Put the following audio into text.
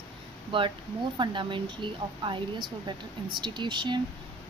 but more fundamentally of ideas for better institution.